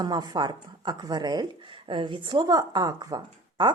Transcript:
Сама фарба акварель від слова аква.